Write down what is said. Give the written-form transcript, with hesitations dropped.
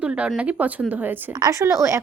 পুতুলটা ওর নাকি পছন্দ হয়েছে। আসলে ও।